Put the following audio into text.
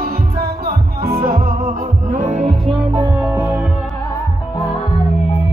Ntango nyonso.